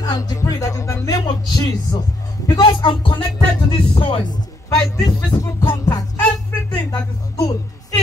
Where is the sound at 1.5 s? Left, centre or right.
Left.